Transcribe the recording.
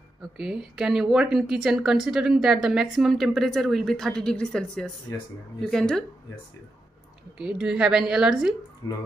Okay. Can you work in kitchen considering that the maximum temperature will be 30 degrees Celsius? Yes, ma'am. You can do? Yes, yes. Okay. Do you have any allergy? No.